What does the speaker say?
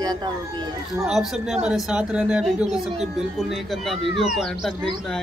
ज़्यादा हो गई है। तो आप सब ने हमारे साथ रहना है, वीडियो को स्किप बिल्कुल नहीं करना, वीडियो को एंड तक देखना है।